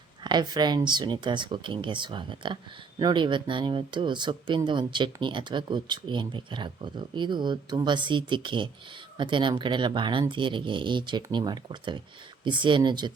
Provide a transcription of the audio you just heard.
Hi friends, ಸುನೀತಾಸ್ ಕುಕ್ಕಿಂಗ್ಗೆ ಸ್ವಾಗತ. ನೋಡಿ, ಇವತ್ತು ನಾನಿವತ್ತು ಸೊಪ್ಪಿಂದ ಒಂದು ಚಟ್ನಿ ಅಥವಾ ಗೊಜ್ಜು ಏನು ಬೇಕಾದ್ರೆ ಹಾಕ್ಬೋದು. ಇದು ತುಂಬ ಶೀತಕ್ಕೆ ಮತ್ತು ನಮ್ಮ ಕಡೆಲ್ಲ ಬಾಣಂತಿಯರಿಗೆ ಈ ಚಟ್ನಿ ಮಾಡಿಕೊಡ್ತೇವೆ ಬಿಸಿ ಅನ್ನದ ಜೊತೆ.